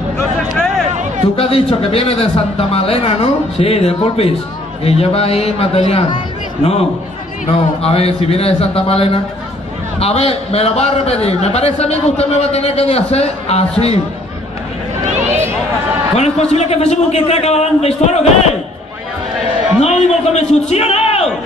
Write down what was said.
Tú que has dicho que viene de Santa Malena, ¿no? Sí, de Pulpis. Y lleva ahí material. No. No, a ver, si viene de Santa Malena. A ver, me lo va a repetir. Me parece a mí que usted me va a tener que hacer así. Com és possible que féssim un clic-crac avant baix fort o què? No ho dic molt convençut, sí o no?